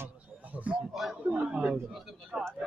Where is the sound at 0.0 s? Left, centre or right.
Right.